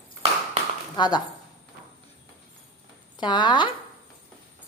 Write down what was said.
അതാ ചാ.